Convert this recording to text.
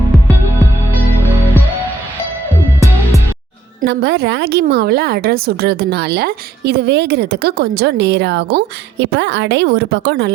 நம்ம ராகி மாவில் அடை சுடுறதுனால இது வேகிறதுக்கு கொஞ்சம் நேரம் ஆகும். இப்போ அடை ஒரு பக்கம் நல்லா